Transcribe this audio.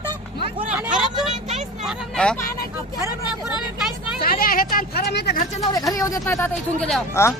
हा? साड्या आहेत आणि फारम आहेत, घरचे नवरे घरी येऊ देत नाहीत आता इथून गेल्यावर. हा?